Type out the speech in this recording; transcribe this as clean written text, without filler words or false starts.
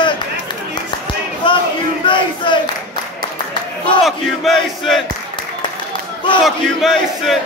Fuck you, Mason! Fuck you, Mason! Fuck you, Mason!